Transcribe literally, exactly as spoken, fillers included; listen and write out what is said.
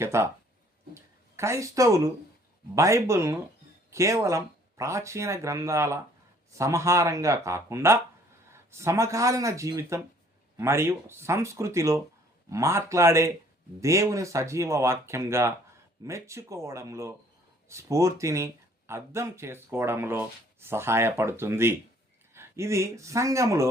క్రైస్తవులు బైబిల్ను కేవలం ప్రాచీన గ్రంథాల సమాహారంగా కాకుండా సమకాలీన జీవితం మరియు సంస్కృతిలో మాట్లాడే దేవుని సజీవ వాక్యంగా మెచ్చుకోవడంలో, స్ఫూర్తిని అర్థం చేసుకోవడంలో సహాయపడుతుంది. ఇది సంఘములో.